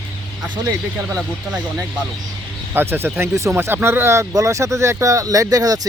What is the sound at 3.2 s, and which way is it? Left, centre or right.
Speech, right.